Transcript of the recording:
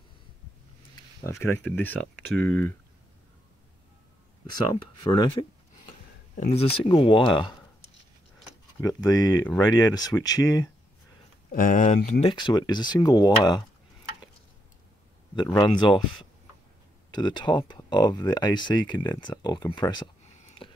I've connected this up to the sump for an earthing, and there's a single wire. We've got the radiator switch here, and next to it is a single wire that runs off to the top of the AC condenser or compressor.